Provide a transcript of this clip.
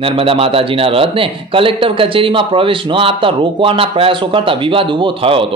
નર્મદા માતાજીના રથને કલેક્ટર કચેરીમાં પ્રવેશ ન આપતા રોકવાના પ્રયાસો કરતા વિવાદ ઊભો થયો હતો.